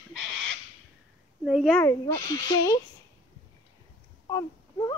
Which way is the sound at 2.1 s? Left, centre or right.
Centre.